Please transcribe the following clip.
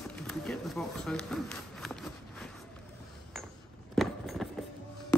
If we get the box open,